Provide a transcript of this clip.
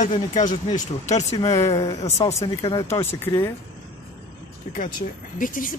Да ни кажат нищо. Търсиме собственика, той се крие. Така че. Бихте ли се